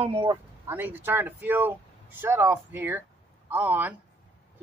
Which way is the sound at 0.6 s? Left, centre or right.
Centre.